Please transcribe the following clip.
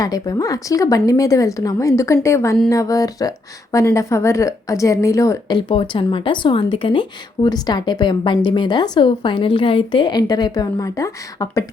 Start అయిపోయాము. యాక్చువల్గా బండి మీద వెళ్తున్నాము, ఎందుకంటే 1 hour 1.5 hour జర్నీలో వెళ్ళిపోవచ్చు అనమాట. సో అందుకని ఊరు స్టార్ట్ అయిపోయాం బండి మీద. సో ఫైనల్గా అయితే ఎంటర్ అయిపోయాం అనమాట. అప్పటికి.